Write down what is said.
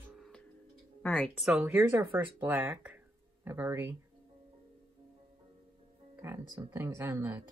All right, so here's our first black. I've already gotten some things on the